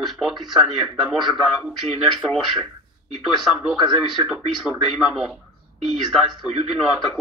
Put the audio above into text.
Uz poticanje da može da učini nešto loše. I to je sam dokaz, evo i Sveto pismo gde imamo i izdajstvo Judino, a takođe